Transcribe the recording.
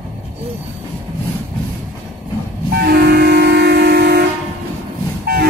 (no speech)